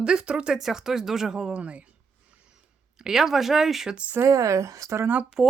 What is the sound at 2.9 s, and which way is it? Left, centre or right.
Speech, centre.